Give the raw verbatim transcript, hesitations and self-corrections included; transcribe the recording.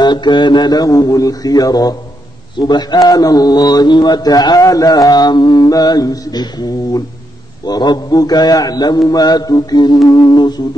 كان لهم الخيرة. سبحان الله وتعالى عما يشركون. وربك يعلم ما تكن صدورهم.